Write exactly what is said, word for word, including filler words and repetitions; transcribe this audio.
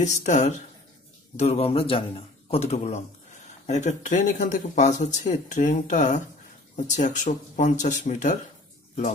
ব্রিজটার দৈর্ঘ্য আমরা জানি না কতটুকু লং। আর একটা ট্রেন এখান থেকে পাস হচ্ছে, ট্রেনটা হচ্ছে একশো পঞ্চাশ মিটার লম্বা।